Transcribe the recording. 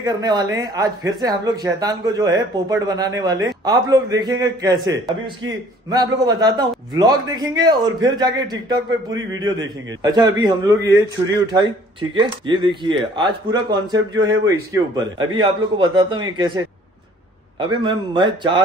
करने वाले हैं। आज फिर से हम लोग शैतान को जो है पोपट बनाने वाले हैं। आप लोग देखेंगे कैसे, अभी उसकी मैं आप लोग को बताता हूँ, व्लॉग देखेंगे और फिर जाके टिकटॉक पे पूरी वीडियो देखेंगे। अच्छा अभी हम लोग ये छुरी उठाई, ठीक है, ये देखिए आज पूरा कॉन्सेप्ट जो है वो इसके ऊपर है। अभी आप लोग को बताता हूँ ये कैसे। अभी मैं चाह